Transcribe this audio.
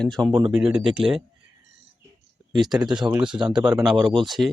সম্পূর্ণ ভিডিওটি দেখলে বিস্তারিত সকল কিছু জানতে পারবেন। আবারও বলছি।